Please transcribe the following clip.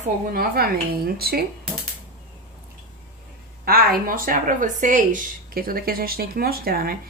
Fogo novamente. Ah, e mostrar pra vocês, que é tudo aqui a gente tem que mostrar, né?